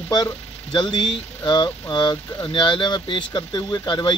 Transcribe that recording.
पर जल्द ही न्यायालय में पेश करते हुए कार्रवाई।